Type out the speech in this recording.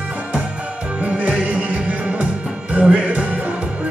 내 이름은 왜?